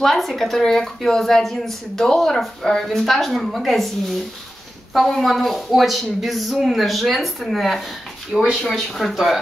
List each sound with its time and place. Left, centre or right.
0.0 s a woman's voice: centre
4.9 s a woman's voice: centre
8.3 s speech: centre
8.6 s a woman's voice: centre